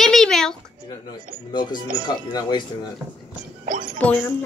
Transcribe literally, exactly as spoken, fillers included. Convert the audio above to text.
Give me milk. You're not, no, the milk is in the cup. You're not wasting that. Boy, I'm